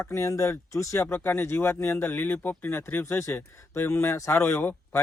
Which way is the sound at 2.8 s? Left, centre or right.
Left.